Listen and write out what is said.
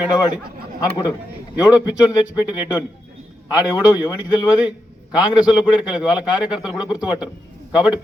ఎండవాడి అనుకుంటారు. ఎవడో పిచ్చోని తెచ్చిపెట్టి రెడ్డోని, ఆడెవడో ఎవనికి తెలియదు, కాంగ్రెస్ వాళ్ళు కూడా ఎరకలేదు, వాళ్ళ కార్యకర్తలు కూడా గుర్తుపట్టరు. కాబట్టి.